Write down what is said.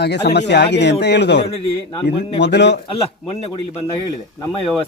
ಹಾಗೆ ಸಮಸ್ಯೆ ಆಗಿದೆ ಅಂತ ಹೇಳುದವರು. ನೋಡಿ, ನಾನು ಮೊನ್ನೆ ಮೊದಲು ಅಲ್ಲ, ಮೊನ್ನೆ ಕೂಡ ಇಲ್ಲಿ ಬಂದಾಗ ಹೇಳಿದೆ, ನಮ್ಮ ವ್ಯವಸ್ಥೆ.